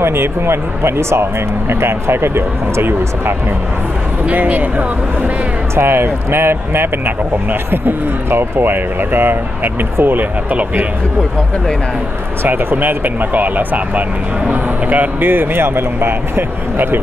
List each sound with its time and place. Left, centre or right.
0.0 s speech: right
4.3 s speech: right
5.8 s speech: right
12.4 s speech: right